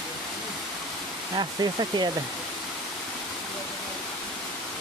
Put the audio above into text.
A sexta queda.